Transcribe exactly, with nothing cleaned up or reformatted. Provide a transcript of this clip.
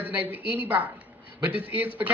Resonate with anybody. But this is for